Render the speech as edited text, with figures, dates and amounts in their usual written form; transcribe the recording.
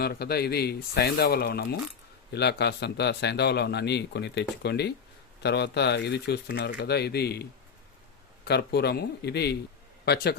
కదా, ఇది సైంధవ లవణము. ఇలా కాస్తంత సైంధవ లవణాన్ని కొని తెచ్చుకోండి. తర్వాత ఇది చూస్తున్నారు కదా, ఇది కర్పూరము. ఇది పచ్చ.